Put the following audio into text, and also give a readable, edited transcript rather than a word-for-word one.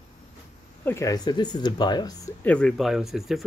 Okay, so this is the BIOS. Every BIOS is different.